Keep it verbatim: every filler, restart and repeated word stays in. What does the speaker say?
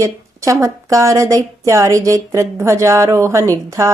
ಚಮತ್ಕಾರ ದೈತ್ಯಾರಿ ಜೈತ್ರಧ್ವಜಾರೋಹ ನಿರ್ಧಾರ.